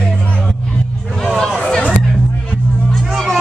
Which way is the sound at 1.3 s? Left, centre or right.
Centre.